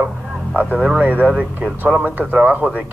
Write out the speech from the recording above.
A tener una idea de que solamente el trabajo de